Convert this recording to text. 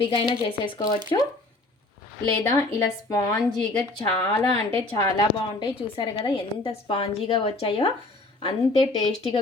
అయినా చేసేసుకోవచ్చు, లేదా ఇలా స్పాంజీగా చాలా అంటే చాలా బాగుంటాయి. చూసారు కదా ఎంత స్పాంజీగా వచ్చాయో, అంతే టేస్టీగా.